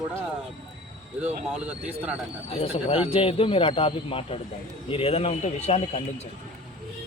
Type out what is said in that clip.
కూడా ఏదో మామూలుగా తీస్తున్నాడంట. అది అసలు రైట్ చేయొద్దు, మీరు ఆ టాపిక్ మాట్లాడద్దు. మీరు ఏదైనా ఉంటే విషయాన్ని ఖండించండి.